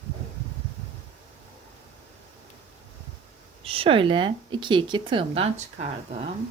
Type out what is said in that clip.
Şöyle 2 2 tığımdan çıkardım.